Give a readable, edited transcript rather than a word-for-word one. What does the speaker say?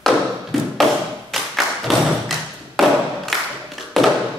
(no speech)